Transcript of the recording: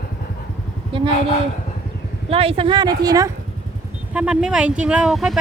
ยังไงดี รออีกสัก5 นาทีเนาะ ถ้ามันไม่ไหวจริงๆเราค่อยไป